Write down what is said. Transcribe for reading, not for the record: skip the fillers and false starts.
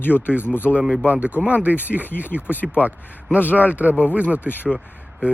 Ідіотизму зеленої банди команди і всіх їхніх посіпак. На жаль, треба визнати, що.